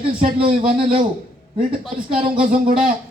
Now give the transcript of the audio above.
షెడ్లు ఇవన్నీ లేవు. వీటి పరిష్కారం కోసం కూడా.